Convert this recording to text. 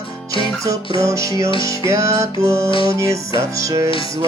Cień, co prosi o światło, nie zawsze zła.